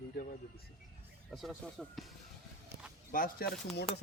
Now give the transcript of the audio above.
দুইটা বাজে দিছি। আসো আসো আসো। বাসটা আর একটু মোটা।